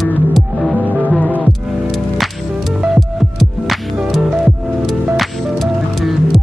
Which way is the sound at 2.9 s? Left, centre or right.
Centre.